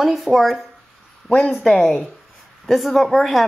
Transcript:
24th, Wednesday. This is what we're having.